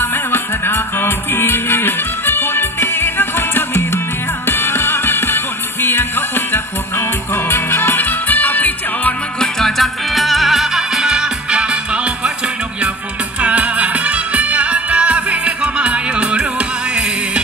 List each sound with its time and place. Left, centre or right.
0.0 s music: left
9.4 s music: centre; by 12.3 s right
13.4 s music: right